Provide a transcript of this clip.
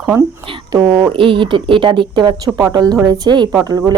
এখন। তো এটা দেখতে পাচ্ছ পটল ধরেছে, এই পটলগুলো।